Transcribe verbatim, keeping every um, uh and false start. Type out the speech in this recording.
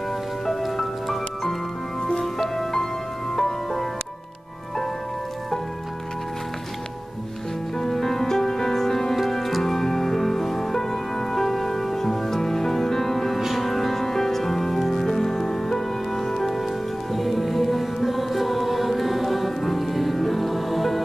(no speech)